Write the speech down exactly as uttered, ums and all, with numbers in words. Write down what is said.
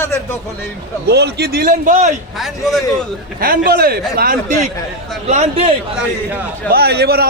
দখলে। গোল কি দিলেন ভাই? হ্যান্ড বলে গোল। হ্যান্ড বলে প্লান্টিক প্লান্টিক ভাই এবার।